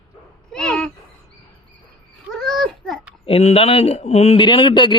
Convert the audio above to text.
എന്താണ്? മുന്തിരിയാണ് കിട്ടുക.